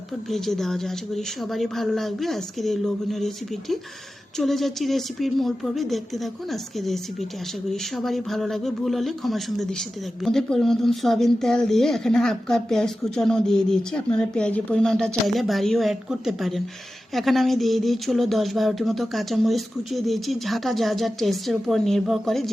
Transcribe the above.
ভেজে দেওয়া যায়। আশা করি সবারই ভালো লাগবে আজকের এই লোভনীয় রেসিপিটি। চলে যাচ্ছি রেসিপির মূল পর্বে, দেখতে থাকুন আজকের রেসিপিটি। আশা করি সবারই ভালো লাগবে। ভুল হলে ক্ষমা সুন্দর দৃষ্টিতে দেখবে। মধ্যে পরিমাণ সয়াবিন তেল দিয়ে এখানে হাফ কাপ পেঁয়াজ কুচানো দিয়ে দিয়েছি। আপনারা পেঁয়াজের পরিমাণটা চাইলে বাড়িয়েও অ্যাড করতে পারেন। এখানে আমি দিয়ে দিয়েছি হলো 10-12টির মতো কাঁচামরিচ কুচিয়ে দিয়েছি। ঝাঁটা যা যা টেস্টের উপর নির্ভর করে।